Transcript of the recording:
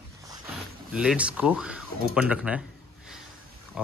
Leads को open रखना है।